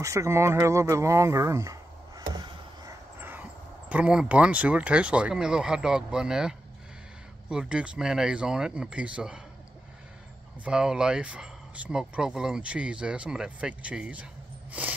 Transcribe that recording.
Stick them on here a little bit longer and put them on a bun, see what it tastes like. Got me a little hot dog bun there. A little Duke's mayonnaise on it and a piece of Violife smoked provolone cheese there, some of that fake cheese.